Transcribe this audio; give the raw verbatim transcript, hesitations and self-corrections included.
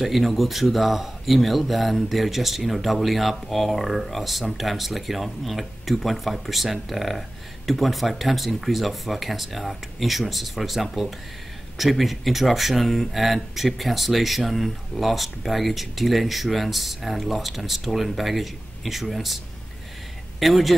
You know, go through the email, then they're just you know doubling up, or uh, sometimes like you know two point five percent, uh, two point five times increase of uh, uh, insurances. For example, trip interruption and trip cancellation, lost baggage delay insurance, and lost and stolen baggage insurance, emergency.